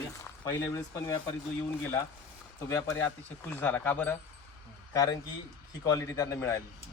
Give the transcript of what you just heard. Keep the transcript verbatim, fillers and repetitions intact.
पहिल्या वेळेस पण व्यापारी जो येऊन गेला तो व्यापारी अतिशय खुश झाला. का बरं? कारण की ही क्वालिटी त्यांना मिळाली.